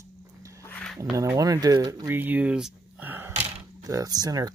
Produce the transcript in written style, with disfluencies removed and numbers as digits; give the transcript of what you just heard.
And then I wanted to reuse the center.